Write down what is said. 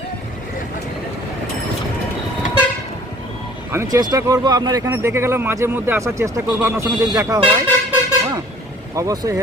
আমি চেষ্টা করব আপনার এখানে দেখে গেলে মাঝে মধ্যে আসার চেষ্টা করবো, আপনার সঙ্গে যদি দেখা হয়। হ্যাঁ, অবশ্যই।